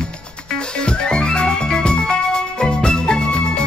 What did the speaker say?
(no speech)